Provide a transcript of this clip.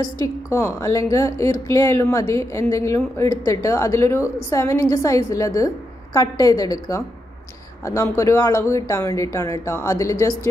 സ്റ്റിക്കോ അല്ലെങ്കിൽ ഈർക്കിളി ആയാലും മതി, എന്തെങ്കിലും എടുത്തിട്ട് അതിലൊരു 7 ഇഞ്ച് സൈസിലത് കട്ട് ചെയ്തെടുക്കുക. അത് നമുക്കൊരു അളവ് കിട്ടാൻ വേണ്ടിയിട്ടാണ് കേട്ടോ. അതിൽ ജസ്റ്റ്